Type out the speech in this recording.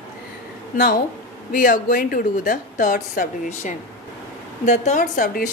Now we are going to do the third subdivision. The third subdivision.